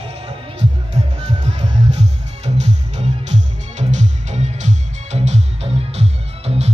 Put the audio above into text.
Vishwakarma.